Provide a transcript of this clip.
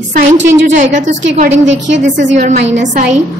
Sign change हो जाएगा, तो उसके अकॉर्डिंग देखिए this is your minus I.